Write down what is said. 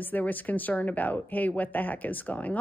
There was concern about, hey, what the heck is going